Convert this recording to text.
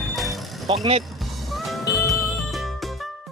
Pognet.